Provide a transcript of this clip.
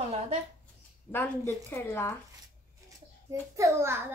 발라야 돼? 난 누텔라. 누텔라.